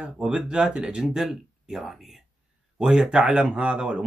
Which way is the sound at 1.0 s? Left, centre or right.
Centre.